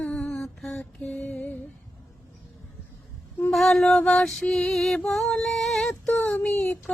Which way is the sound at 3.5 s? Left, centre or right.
Centre.